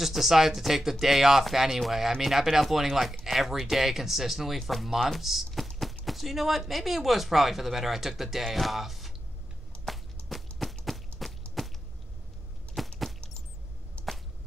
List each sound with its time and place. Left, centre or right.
0.0 s speech: centre
4.6 s speech: centre
9.8 s whip: centre
10.9 s walk: centre
11.6 s arrow: centre
12.8 s a sound: centre
14.0 s arrow: left